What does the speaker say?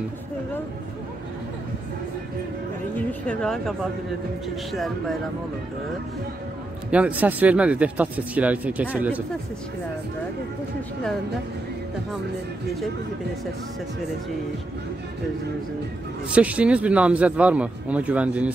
Fevral, yəni 23 fevralın qabağı bilirdim ki, kişilərin bayramı olurdu. Yəni səs vermədir, deputat seçkiləri keçiriləcək. Hə, deputat seçkilərində də hamı necə biz belə səs verəcəyik özümüzün. Seçdiyiniz bir namizəd varmı? Ona güvəndiyiniz?